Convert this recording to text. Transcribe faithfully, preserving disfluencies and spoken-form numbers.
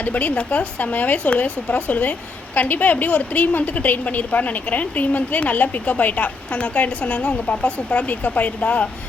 அதுபடி இந்த அக்கா செம்மையாகவே சொல்லுவேன், சூப்பராக சொல்லுவேன். கண்டிப்பாக எப்படியும் ஒரு த்ரீ மந்த்துக்கு ட்ரெயின் பண்ணியிருப்பான்னு நினைக்கிறேன். த்ரீ மந்த்லேயே நல்லா பிக்கப் ஆகிட்டா. அந்த அக்கா என்ன சொன்னாங்க, உங்கள் பாப்பா சூப்பராக பிக்கப் ஆயிருந்தா.